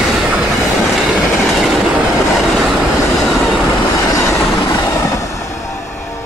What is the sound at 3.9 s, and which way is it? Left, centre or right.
Train, left.